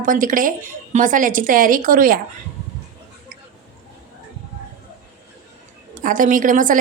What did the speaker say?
आपण तिकडे मसाल्याची तयारी करूया. आता मी इकडे मसाला.